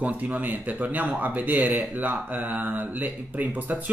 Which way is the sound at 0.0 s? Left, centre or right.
Right.